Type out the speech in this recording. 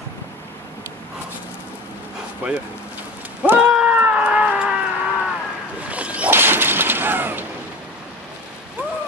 Поехали.